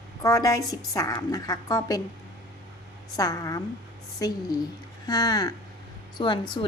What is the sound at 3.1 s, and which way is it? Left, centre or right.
A woman's voice, centre.